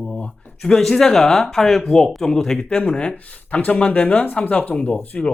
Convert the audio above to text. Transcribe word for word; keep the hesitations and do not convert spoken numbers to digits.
어, 주변 시세가 팔, 구억 정도 되기 때문에 당첨만 되면 삼, 사억 정도 수익을.